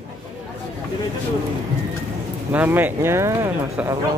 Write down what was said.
Nameknya, Masya Allah.